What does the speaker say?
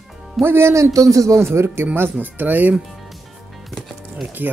Muy bien, entonces vamos a ver qué más nos trae aquí.